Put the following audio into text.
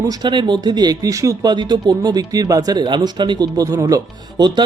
অনুষ্ঠানের মধ্যে দিয়ে কৃষি উৎপাদিত পণ্য বিক্রির বাজারের আনুষ্ঠানিক উদ্বোধন হলো।